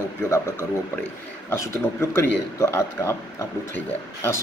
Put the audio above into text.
ઉપયોગ આપણે કરવો પડે. આ સૂત્રનો ઉપયોગ કરીએ તો આ કામ આપણું થઈ જાય. આ.